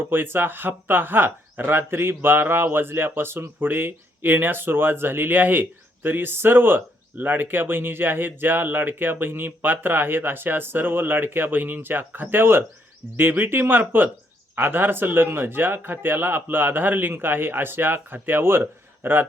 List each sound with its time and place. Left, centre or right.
0.0 s speech: right